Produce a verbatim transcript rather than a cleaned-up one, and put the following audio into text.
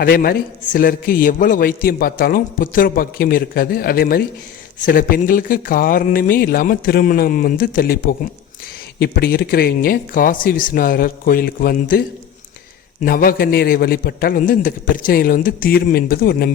அதே மாதிரி சிலருக்கு எவ்வளோ வைத்தியம் பார்த்தாலும் புத்திர பாக்கியம் இருக்காது. அதே மாதிரி சில பெண்களுக்கு காரணமே இல்லாமல் திருமணம் வந்து தள்ளி போகும். இப்படி இருக்கிறவங்க காசி விஸ்வநாதர் கோயிலுக்கு வந்து நவகன்னியரை வழிபட்டால் வந்து இந்த பிரச்சனைகள் வந்து தீரும் என்பது ஒரு நம்பிக்கை.